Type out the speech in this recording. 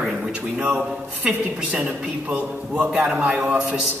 Which we know 50% of people walk out of my office.